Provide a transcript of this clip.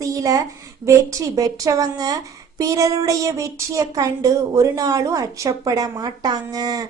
வெற்றி பெற்றவங்க பிறருடைய வெற்றியை கண்டு ஒரு நாளும் அச்சப்பட மாட்டாங்க.